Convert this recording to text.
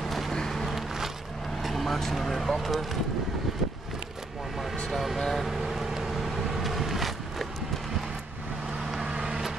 Marks on the rear bumper. More marks down there.